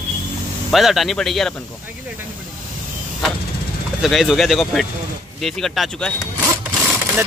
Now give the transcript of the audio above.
भाई हटानी पड़ेगी यार अपन को। तो गाइस हो गया देखो फिट, देसी कट्टा आ चुका है।